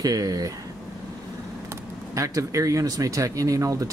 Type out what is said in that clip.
Okay. Active air units may attack any and all